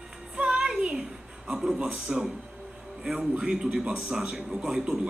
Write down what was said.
Fale! A provação é um rito de passagem. Ocorre todo